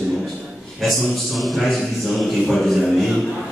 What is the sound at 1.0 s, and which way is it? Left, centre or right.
A man's voice, centre.